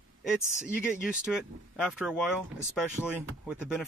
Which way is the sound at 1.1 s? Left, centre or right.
Centre.